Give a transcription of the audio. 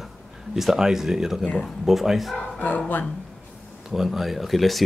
It's the eyes, is it you're talking about? Both eyes? One. One eye. Okay, let's see.